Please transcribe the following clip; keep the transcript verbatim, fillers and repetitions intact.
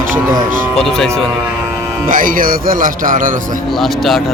একশো দশ। কত চাইছে উনি? বাইশ হাজার, লাস্টে আঠারো। লাস্টে আঠারো।